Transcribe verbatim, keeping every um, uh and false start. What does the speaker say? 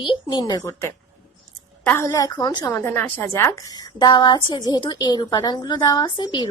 নির্ণয় করতে। তাহলে এখন সমাধানে আসা যাক। দেওয়া আছে, যেহেতু এর উপাদানগুলো দেওয়া আছে, বি।